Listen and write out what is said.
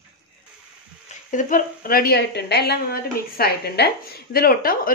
ഇതിപ്പോൾ റെഡി ആയിട്ടുണ്ട്, എല്ലാം നന്നായിട്ട് മിക്സ് ആയിട്ടുണ്ട്. ഇതിലോട്ട് ഒരു